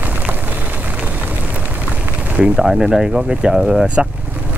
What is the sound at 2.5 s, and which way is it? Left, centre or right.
Speech, centre.